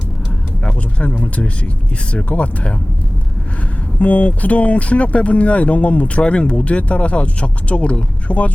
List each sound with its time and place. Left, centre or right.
1.0 s speech: left
4.0 s speech: left